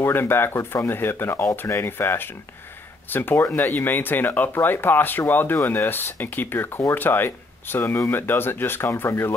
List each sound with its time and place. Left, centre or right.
0.0 s speech: left